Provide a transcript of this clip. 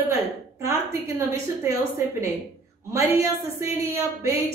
പ്രാർത്ഥിക്കുന്ന വിശുദ്ധ യൗസേപ്പിനെ Maria സെസേലിയ beige.